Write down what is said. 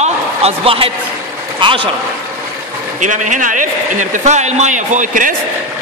أصبحت 10. يبقى من هنا عرفت ان ارتفاع المية فوق ال crest.